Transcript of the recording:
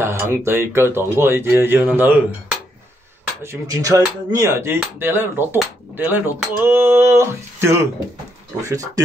Hẳn tới cơ toàn của giờ nó đâu. Chúng chính sai nhia chứ để lấy nó tốt, để lấy nó tốt. Chưa.